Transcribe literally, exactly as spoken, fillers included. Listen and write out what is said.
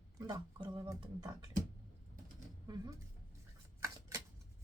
Да, королева пентаклів. Угу.